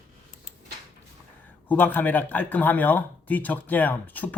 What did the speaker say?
후방 카메라 깔끔하며 뒤 적재함 슈퍼.